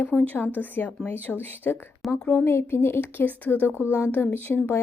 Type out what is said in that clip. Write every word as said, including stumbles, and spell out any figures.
Telefon çantası yapmaya çalıştık. Makrome ipini ilk kez tığda kullandığım için bayağı